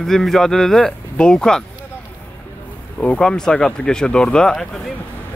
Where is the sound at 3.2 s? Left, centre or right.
Centre.